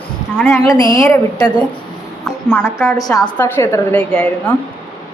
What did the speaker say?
അങ്ങനെ ഞങ്ങൾ നേരെ വിട്ടത് മണക്കാട് ശാസ്താ ക്ഷേത്രത്തിലേക്കായിരുന്നു.